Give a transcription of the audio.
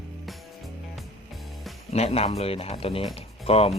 แนะนำเลยนะฮะตัวนี้ก็